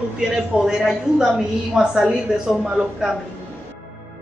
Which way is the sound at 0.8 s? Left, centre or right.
Centre.